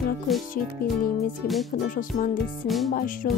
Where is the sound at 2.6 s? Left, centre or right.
Centre.